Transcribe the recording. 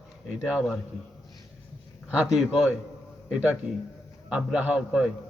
এটা আবার কি? হাতি কয় এটা কি? আব্রাহাও কয়।